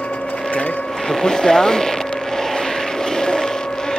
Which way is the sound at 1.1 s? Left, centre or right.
Centre.